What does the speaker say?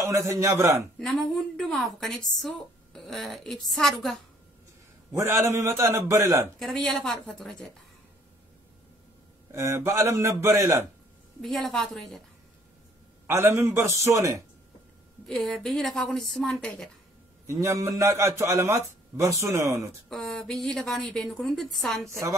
እውነተኛ ብርሃን Nama hundumaaf kan ibsu ibsaa dhugaa. ወደ ዓለም ይመጣ ነበር ይላል። Gara biyya lafaa dhufa ture jedha. በዓለም ነበረ ይላል። Biyya lafaa ture jedha. ዓለምም በእርሱ ሆነ። Biyyi lafaa kunis isumaan ta'e jedha. እኛ የምናውቃቸው ዓለማት በእርሱ ነው የሆኑት። Biyyi lafaa nuyi beeknu kun hundi isaan ta'e.